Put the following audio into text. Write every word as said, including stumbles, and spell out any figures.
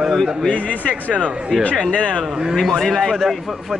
We, we the section, you know. We Yeah. trending, you know. The body like For that, for, for.